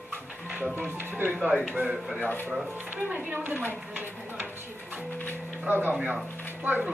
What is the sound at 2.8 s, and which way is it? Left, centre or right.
Speech, right.